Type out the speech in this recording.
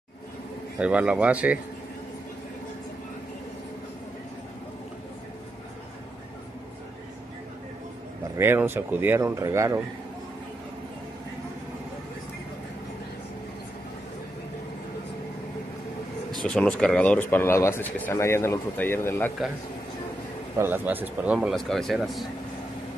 Ahí va la base. Barrieron, sacudieron, regaron. Estos son los cargadores para las bases que están allá en el otro taller de laca. Para las bases, perdón, para las cabeceras.